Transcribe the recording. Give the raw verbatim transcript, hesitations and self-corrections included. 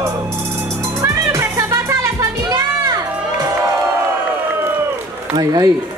Barulho pra essa batalha, família! Aí, aí.